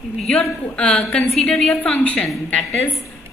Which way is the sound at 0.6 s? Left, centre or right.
Centre.